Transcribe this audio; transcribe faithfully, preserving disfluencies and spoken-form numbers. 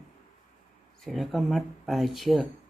เสร็จแล้วก็มัดปลายเชือก